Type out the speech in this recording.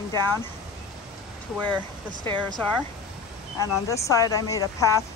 Down to where the stairs are. And on this side I made a path.